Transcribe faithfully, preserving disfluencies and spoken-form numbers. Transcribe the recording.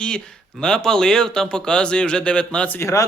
Напалив, там показує вже дев'ятнадцять градусів.